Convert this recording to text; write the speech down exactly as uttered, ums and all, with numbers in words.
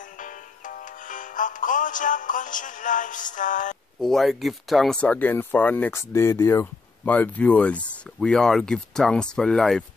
A Kojak country lifestyle. Oh, I give thanks again for our next day, dear my viewers. We all give thanks for life.